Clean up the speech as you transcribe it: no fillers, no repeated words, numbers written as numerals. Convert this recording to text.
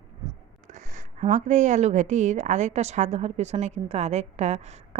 আমাদের এই আলু ঘাটির আরেকটা স্বাদ হওয়ার পেছনে কিন্তু আরেকটা।